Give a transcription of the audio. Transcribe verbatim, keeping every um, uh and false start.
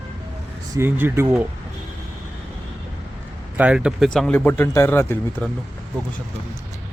C N G Duo. Tyre टप्पे चांगले, button tyre राहतील मित्रांनो, बघू शकता तुम्ही.